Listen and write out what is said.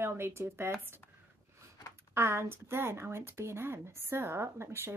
all need toothpaste. And then I went to B&M. So let me show you.